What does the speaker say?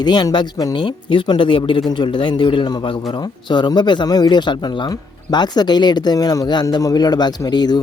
இதையும் அன்பாக்ஸ் பண்ணி யூஸ் பண்ணுறது எப்படி இருக்குன்னு சொல்லிட்டு தான் இந்த வீடியோவில் நம்ம பார்க்க போகிறோம். ஸோ ரொம்ப பேசாமல் வீடியோ ஸ்டார்ட் பண்ணலாம். பாக்ஸை கையில் எடுத்ததுமே நமக்கு அந்த மொபைலோட பாக்ஸ் மாதிரி இதுவும்.